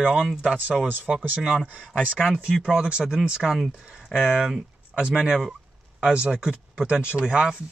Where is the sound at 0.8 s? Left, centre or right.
Right.